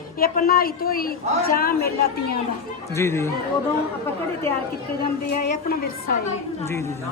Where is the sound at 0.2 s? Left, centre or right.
Left.